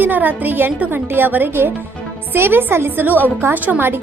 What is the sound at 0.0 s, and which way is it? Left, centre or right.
A woman's voice, right.